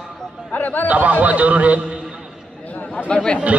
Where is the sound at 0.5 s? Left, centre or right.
Left.